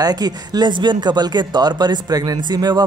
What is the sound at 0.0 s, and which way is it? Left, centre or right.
Speech, right.